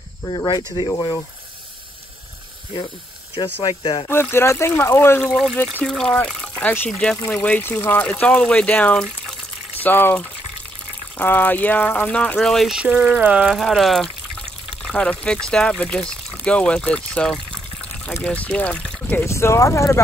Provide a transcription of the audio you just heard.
Bring it right to the oil. Yep, just like that. Flipped it. I think my oil is a little bit too hot. Actually, definitely way too hot. It's all the way down. So, yeah, I'm not really sure how to fix that, but just go with it. So, I guess, yeah. Okay, so I've had about